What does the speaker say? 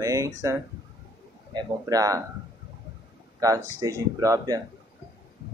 Doença, é bom para caso esteja imprópria.